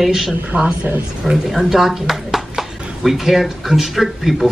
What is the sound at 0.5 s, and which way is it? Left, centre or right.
Speech, right.